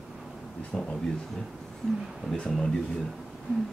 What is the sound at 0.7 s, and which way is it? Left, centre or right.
Speech, centre.